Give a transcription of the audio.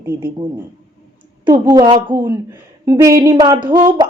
দিদিমণি। তবু আগুন, বেণীমাধব।